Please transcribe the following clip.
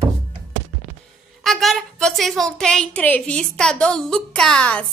Agora vocês vão ter a entrevista do Lucas.